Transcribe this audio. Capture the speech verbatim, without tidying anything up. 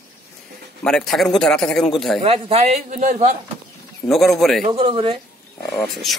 মানে থাকেন কোথায়? রাতে থাকেন কোথায়? রাতে থাকি নৌকার উপরে। নৌকার উপরে। আচ্ছা।